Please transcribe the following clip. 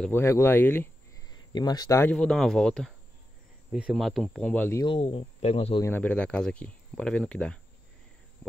Eu vou regular ele e mais tarde vou dar uma volta. Ver se eu mato um pombo ali ou pego umas rolinhas na beira da casa aqui. Bora ver no que dá.